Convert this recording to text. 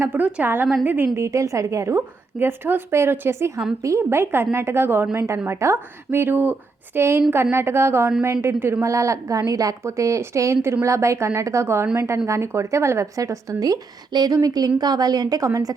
అప్పుడు చాలామంది దీని డీటెయిల్స్ అడిగారు. గెస్ట్ హౌస్ పేరు వచ్చేసి హంపి బై కర్ణాటక గవర్నమెంట్ అనమాట. మీరు stay in Karnataka government in Tirumala కానీ, లేకపోతే stay in Tirumala by Karnataka government అని కానీ కొడితే వాళ్ళ వెబ్సైట్ వస్తుంది. లేదు మీకు లింక్ కావాలి అంటే కామెంట్.